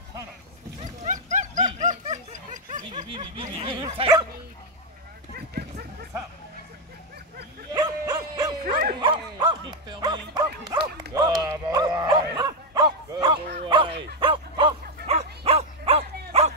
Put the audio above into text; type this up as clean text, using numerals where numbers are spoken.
Tunnel. B. B, B, B, B, B, B, B. Tight. Come. Yay! Keep filming. Good boy. Good boy.